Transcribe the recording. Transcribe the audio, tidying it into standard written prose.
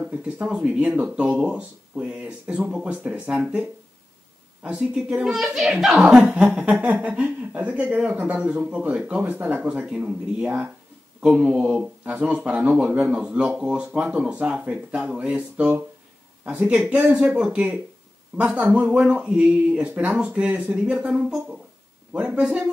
Que estamos viviendo todos, pues es un poco estresante. Así que queremos... ¡No es cierto! Así que queremos contarles un poco de cómo está la cosa aquí en Hungría, cómo hacemos para no volvernos locos, cuánto nos ha afectado esto. Así que quédense porque va a estar muy bueno y esperamos que se diviertan un poco. Bueno, empecemos.